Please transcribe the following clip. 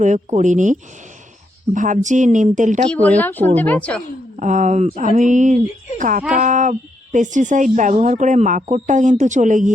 প্রয়োগ করিনি, ভাবছি নিম তেলটা প্রয়োগ করব। আমি কাকা পেস্টিসাইড ব্যবহার করে মাকড়টা কিন্তু চলে গিয়ে।